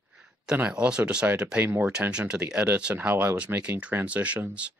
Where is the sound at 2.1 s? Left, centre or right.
Centre.